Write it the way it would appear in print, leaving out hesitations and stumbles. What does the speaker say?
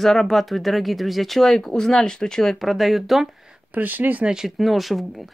Зарабатывать, дорогие друзья. Человек, узнали, что человек продает дом, пришли, значит, нож.